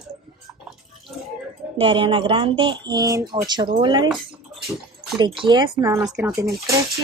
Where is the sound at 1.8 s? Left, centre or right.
Centre.